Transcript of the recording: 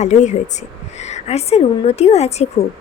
ভালোই হয়েছে। আর স্যার উন্নতিও আছে খুব।